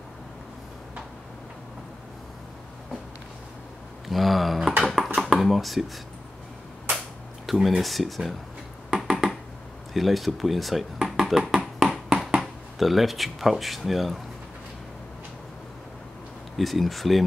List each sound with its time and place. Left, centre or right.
4.1 s a sound: centre
4.9 s computer keyboard: centre
7.4 s speech: centre
8.9 s finger snapping: centre
9.9 s speech: centre
11.1 s a sound: centre
12.3 s speech: centre
16.5 s speech: centre